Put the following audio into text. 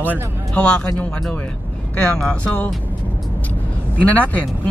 Bawal hawakan yung ano eh. Kaya nga, so tingnan natin.